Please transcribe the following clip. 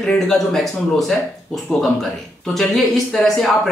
Trade का जो maximum loss है उसको कम करें। तो चलिए इस तरह से आप।